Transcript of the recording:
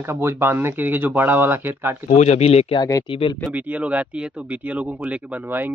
का बोझ बांधने के लिए जो बड़ा वाला खेत काट के बोझ अभी लेके आ गए ट्यूबवेल पे। बिटिया लोग आती है तो बिटिया लोगों को लेके बनवाएंगे।